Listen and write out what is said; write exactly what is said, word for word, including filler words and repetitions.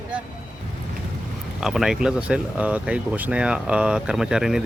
आपण ऐकलंच असेल, अ, काही घोषणा या अ, कर्मचाऱ्यांनी.